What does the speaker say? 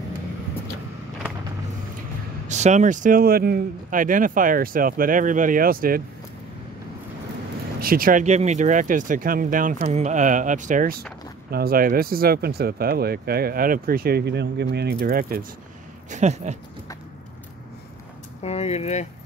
Summer still wouldn't identify herself, but everybody else did. She tried giving me directives to come down from upstairs. And I was like, this is open to the public. I'd appreciate if you didn't give me any directives. How are you today?